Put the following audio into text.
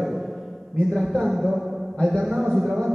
Mientras tanto, alternaba su trabajo.